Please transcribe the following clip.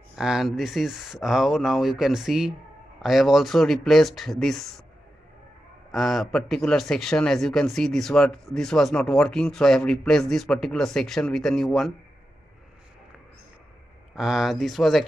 And this is how now you can see I have also replaced this particular section. As you can see, this was not working, so I have replaced this particular section with a new one. This was